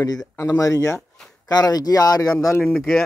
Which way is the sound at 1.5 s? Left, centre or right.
Left.